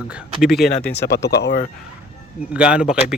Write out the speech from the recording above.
Bibigay natin sa patuka or gaano ba ka